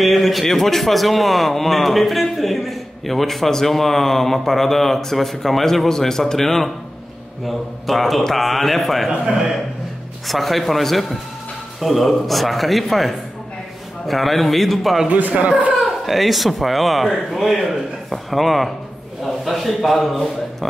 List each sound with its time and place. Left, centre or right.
0.0 s a man's voice: centre
10.2 s a man's voice: centre
15.1 s speech: right
15.7 s a man's voice: centre